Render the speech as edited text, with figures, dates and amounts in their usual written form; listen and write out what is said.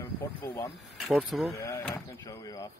Portable one. Portable? Yeah, I can show you after.